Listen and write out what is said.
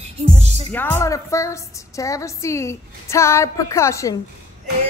Y'all are the first to ever see Thai percussion.